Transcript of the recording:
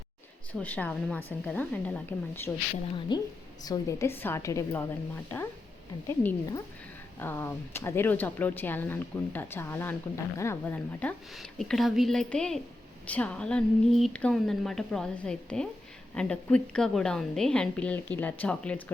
So శ్రావణ మాసం కదా, and అలాగే మంచి రోజు కదా అని. సో ఇదైతే సాటర్డే వ్లాగ్ అనమాట. అంటే నిన్న అదే రోజు అప్లోడ్ చేయాలని అనుకుంటా, చాలా అనుకుంటాను కానీ అవ్వదనమాట. ఇక్కడ వీళ్ళైతే చాలా నీట్గా ఉందన్నమాట ప్రాసెస్ అయితే, అండ్ క్విక్గా కూడా ఉంది. అండ్ పిల్లలకి ఇలా చాక్లెట్స్.